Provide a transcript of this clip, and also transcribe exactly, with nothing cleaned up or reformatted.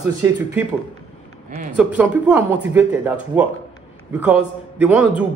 Associate with people. Mm. So some people are motivated at work because they want to do.